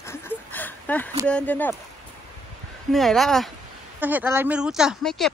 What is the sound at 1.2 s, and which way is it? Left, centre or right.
Speech, centre.